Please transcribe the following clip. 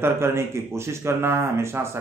करने की कोशिश करना है, हमेशा।